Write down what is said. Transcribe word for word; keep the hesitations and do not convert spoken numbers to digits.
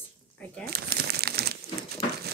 I guess.